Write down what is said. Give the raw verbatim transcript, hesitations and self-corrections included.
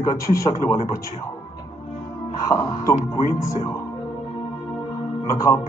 एक अच्छी शक्ल वाले बच्चे हो। हाँ। तुम क्वीन से हो। नकाब।